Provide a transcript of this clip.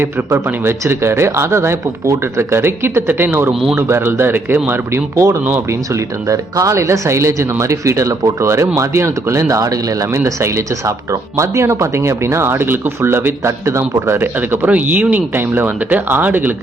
Prepare பண்ணி வச்சிருக்காரு. அதை தான் இப்போ போட்டுட்டு இருக்காரு. கிட்டத்தட்ட இன்னும் ஒரு 3 பேரல் தான் இருக்கு, மறுபடியும் போடணும் அப்படின்னு சொல்லிட்டு இருந்தாரு. காலையில சைலேஜ் இந்த மாதிரி ஃபீடர்ல போட்டுருவாரு. மத்தியானத்துக்குள்ள இந்த ஆடுகள் எல்லாமே இந்த சைலேஜை சாப்பிட்டுரும். மத்தியானம் பாத்தீங்க அப்படின்னா ஆடுகளுக்கு ஃபுல்லாவே தட்டு தான் போடுறாரு. அதுக்கப்புறம் ஈவினிங் டைம்ல வந்துட்டு ஆடுகளுக்கு